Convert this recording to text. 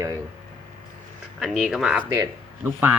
ยวเอง อันนี้ก็มาอัปเดตลูกปลา